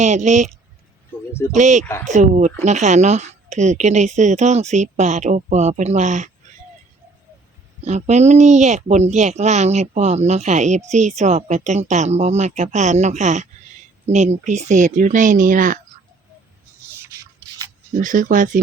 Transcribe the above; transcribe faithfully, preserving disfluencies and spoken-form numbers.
เล็ก เลขสูตรนะคะเนาะถือจนได้ซื้อทองสิบบาทโอปอเพิ่นว่า เอาเพิ่นมันนี่แยกบนแยกล่างให้พร้อมเนาะค่ะ เอฟ ซี สอบกับจังตามบ่มักกะผ่านเนาะค่ะ เน้นพิเศษอยู่ในนี้ล่ะ รู้สึกว่าสิ